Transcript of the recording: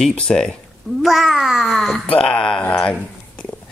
Sheep say? Bah. Bah.